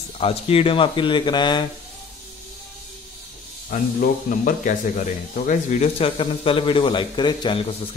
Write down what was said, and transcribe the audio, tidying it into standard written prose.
आज की वीडियो में आपके लिए लेकर आए हैं अनब्लॉक नंबर कैसे करें। तो guys, video start करने से पहले वीडियो को लाइक करें, चैनल को सब्सक्राइब।